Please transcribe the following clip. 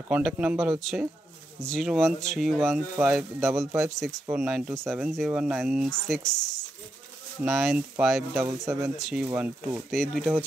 Contact number হচ্ছে 01315556492 7, 01969577312। তো এই দুইটা হচ্ছে।